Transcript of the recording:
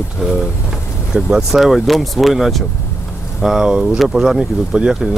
Как бы отстаивать дом свой начал. А уже пожарники тут подъехали.